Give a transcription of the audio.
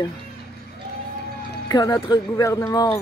Quand notre gouvernement